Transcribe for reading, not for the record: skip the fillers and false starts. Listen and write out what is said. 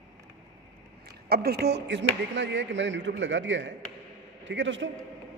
अब दोस्तों इसमें देखना यह है कि मैंने न्यूट्रल लगा दिया है, ठीक है दोस्तों।